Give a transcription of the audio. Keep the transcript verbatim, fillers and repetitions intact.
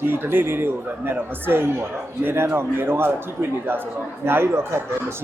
ဒီဓလေ့လေးတွေကိုလည်းနဲ့တော့မစိမ်းဘူးပေါ့နော်။အမြဲတမ်းတော့ငယ်တုန်းကတော့ထိတွေ့နေကျဆိုတော့အများကြီးတော့အခက်အခဲမရှိ။